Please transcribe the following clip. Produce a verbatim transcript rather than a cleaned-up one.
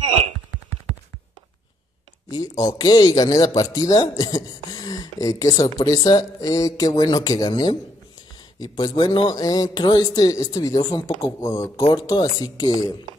Y ok, gané la partida. Eh, qué sorpresa, eh, qué bueno que gané. Y pues bueno, eh, creo este, este video fue un poco uh, corto, así que.